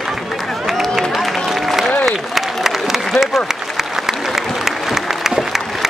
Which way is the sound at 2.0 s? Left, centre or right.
Centre.